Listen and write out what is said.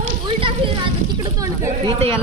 उलटा फिर आता, तिकडं तोंड कर. इथे.